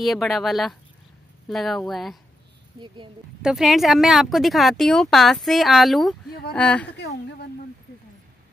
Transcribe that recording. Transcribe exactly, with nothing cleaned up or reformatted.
ये बड़ा वाला लगा हुआ है। तो फ्रेंड्स अब मैं आपको दिखाती हूँ पास से आलू। ये वन मंथ के होंगे, वन मंथ के।